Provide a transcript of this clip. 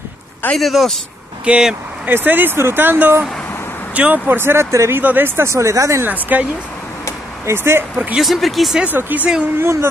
Hay de dos, que esté disfrutando yo por ser atrevido de esta soledad en las calles, porque yo siempre quise eso, quise un mundo.